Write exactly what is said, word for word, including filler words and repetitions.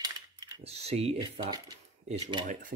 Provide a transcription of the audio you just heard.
Let's see if that is right. I think.